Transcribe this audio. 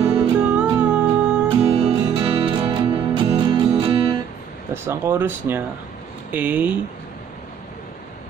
Tapos ang chorus niya, A,